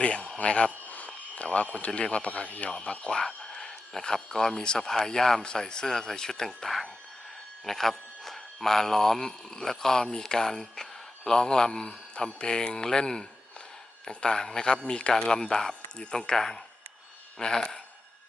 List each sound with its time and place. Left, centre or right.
0.0 s speech: left
0.9 s a sound: left
1.9 s speech: left
3.1 s speech: centre